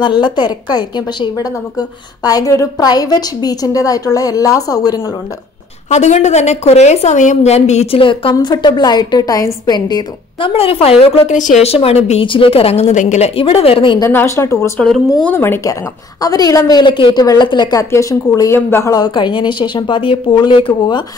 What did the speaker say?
നല്ല തിരക്കായിരിക്കും. പക്ഷേ ഇവിടെ നമുക്ക് ഭയങ്കര ഒരു പ്രൈവറ്റ് ബീച്ചിന്റെതായിട്ടുള്ള എല്ലാ സൗകര്യങ്ങളും ഉണ്ട്. അതുകൊണ്ട് തന്നെ കുറേ സമയം ഞാൻ ബീച്ചിൽ കംഫർട്ടബിൾ ആയിട്ട് ടൈം സ്പെൻഡ് ചെയ്തു. നമ്മളൊരു 5 o'clock ശേഷമാണ് ബീച്ചിലേക്ക് ഇറങ്ങുന്നതെങ്കിൽ ഇവിടെ വരുന്ന ഇന്റർനാഷണൽ ടൂറിസ്റ്റുകൾ ഒരു 3 മണിക്ക് ഇറങ്ങും. അവർ ഇളം വെയിലൊക്കെ ഏറ്റ് വെള്ളത്തിലൊക്കെ അത്യാവശ്യം കുളിയും ബഹളമൊക്കെ കഴിഞ്ഞതിന് ശേഷം പതിയെ പൂളിലേക്ക് പോവുക.